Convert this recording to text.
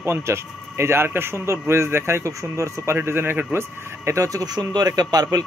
50। এই যে আরেকটা সুন্দর ড্রেস দেখাই, খুব সুন্দর সুপার হিট ডিজাইনের একটা ড্রেস। এটা হচ্ছে খুব সুন্দর একটা পার্পল।